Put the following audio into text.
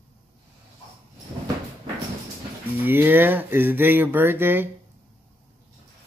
Yeah, is today your birthday?